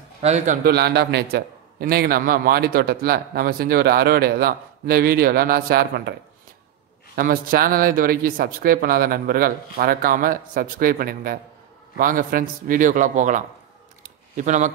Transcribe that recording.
Welcome to land of nature. இன்றைக்கி நம்ம மாடி தோட்டத்தில் நம்ம செஞ்ச ஒரு அறுவடையை தான் இந்த வீடியோவில் நான் ஷேர் பண்ணுறேன். நம்ம சேனலை இது வரைக்கும் சப்ஸ்கிரைப் பண்ணாத நண்பர்கள் மறக்காமல் சப்ஸ்கிரைப் பண்ணிடுங்க. வாங்க ஃப்ரெண்ட்ஸ், வீடியோக்குள்ளே போகலாம். இப்போ நம்ம